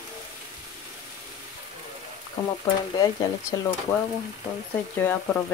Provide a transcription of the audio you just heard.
Como pueden ver, ya le eché los huevos, entonces yo ya probé.